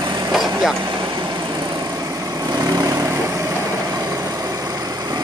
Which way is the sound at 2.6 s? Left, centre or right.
Right.